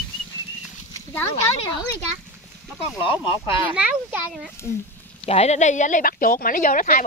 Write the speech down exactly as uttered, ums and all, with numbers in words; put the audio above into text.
Chó chó đi thử đi cha. Nó có một lỗ một à. Nhìn máu của cha kìa mẹ. Ừ. Kệ nó đi, nó đi bắt chuột mà nó vô nó thay.